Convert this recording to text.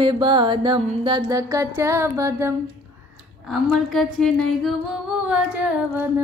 বাদাম দাদা কাঁচা বাদাম, আমার কাছে নাই গো বাবু ভাজা বাদাম।